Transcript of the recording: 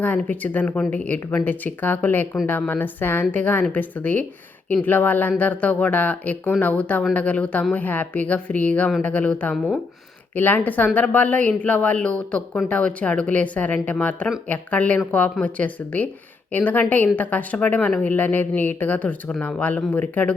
అనిపించింది అనుకోండి, ఎటువంటి చికాకు లేకుండా మనశ్శాంతిగా అనిపిస్తుంది. ఇంట్లో వాళ్ళందరితో కూడా ఎక్కువ నవ్వుతూ ఉండగలుగుతాము, హ్యాపీగా ఫ్రీగా ఉండగలుగుతాము. ఇలాంటి సందర్భాల్లో ఇంట్లో వాళ్ళు తొక్కుంటా వచ్చి అడుగులేసారంటే మాత్రం ఎక్కడ లేని కోపం వచ్చేస్తుంది. ఎందుకంటే ఇంత కష్టపడి మనం ఇల్లు అనేది నీట్గా తుడుచుకున్నాం, వాళ్ళు మురికి అడుగు.